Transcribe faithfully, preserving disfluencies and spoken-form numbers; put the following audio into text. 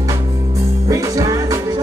Reach high.